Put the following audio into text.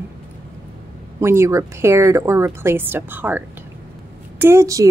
When you repaired or replaced a part? Did you?